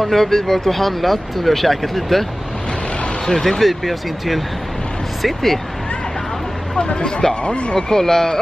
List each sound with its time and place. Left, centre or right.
0.0 s speech: centre
3.3 s speech: centre
3.6 s speech: centre
6.8 s speech: left
7.4 s speech: left
7.7 s speech: centre